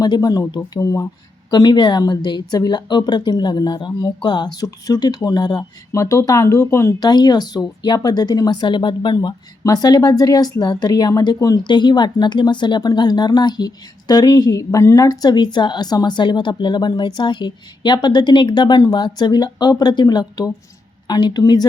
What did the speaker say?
मध्ये बनवतो किंवा कमी वेळामध्ये चवीला अप्रतिम लागणारा, मोकळा, सुटसुटीत होणारा, मग तो तांदूळ कोणताही असो, या पद्धतीने मसालेभात बनवा. मसालेभात जरी असला तरी यामध्ये कोणतेही वाटणातले मसाले आपण घालणार नाही, तरीही भन्नाट चवीचा असा मसालेभात आपल्याला बनवायचा आहे. या पद्धतीने एकदा बनवा, चवीला अप्रतिम लागतो. आणि तुम्ही जर